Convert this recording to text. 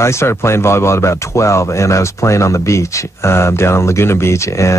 I started playing volleyball at about 12, and I was playing on the beach, down on Laguna Beach, and